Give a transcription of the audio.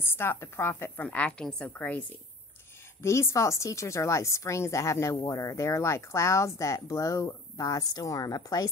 Stop the prophet from acting so crazy. These false teachers are like springs that have no water. They are like clouds that blow by a storm, a place